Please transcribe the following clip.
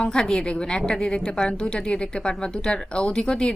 সংখ্যা দিয়ে দেখবেন, একটা দিয়ে দেখতে পারেন, দুইটা দিয়ে দেখতে পারেন, বা দুটার অধিকও দিয়ে।